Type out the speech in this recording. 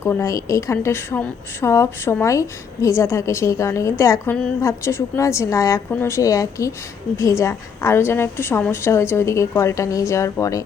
কোনায়, এইখানটা সব সময় ভেজা থাকে সেই কারণে। কিন্তু এখন ভাবছো শুকনো আছে, না এখনও সে একই ভেজা। আরও যেন একটু সমস্যা হয়েছে ওইদিকে কলটা নিয়ে যাওয়ার পরে।